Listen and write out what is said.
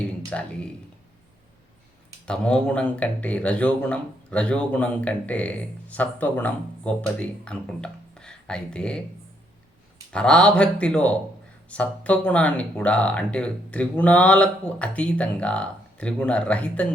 జీవించాలి. తమోగుణం కంటే రజోగుణం, రజోగుణం కంటే సత్వగుణం గొప్పది అనుకుంటాం. అయితే పరాభక్తిలో సత్వగుణాన్ని కూడా, అంటే త్రిగుణాలకు అతీతంగా, త్రిగుణరహితంగా.